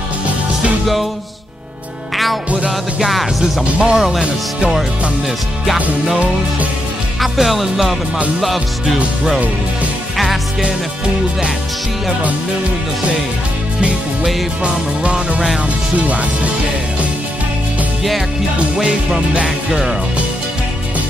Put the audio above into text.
Sue goes out with other guys. There's a moral and a story from this guy who knows. I fell in love and my love still grows. Ask any fool that she ever knew, they'll say, keep away from a runaround Sue. I said, yeah, yeah, keep away from that girl.